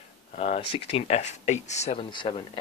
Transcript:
16F877A.